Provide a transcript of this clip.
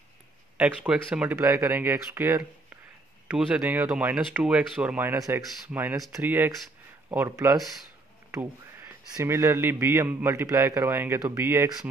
X को x से multiply करेंगे x square, 2 से देंगे तो -2x और -x -3x और +2। Similarly b हम मल्टीप्लाई करवाएंगे तो bx।